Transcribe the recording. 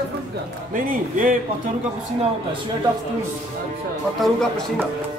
नहीं नहीं, ये पत्थरों का पसीना होता है, sweat of stone, पत्थरों का पसीना।